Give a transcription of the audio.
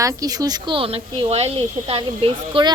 কি শুষ্ক নাকি অয়েলি সেটা আগে বেস করে।